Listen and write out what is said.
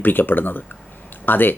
പ്പിക്കപ്പെടുന്നത്. അതെ.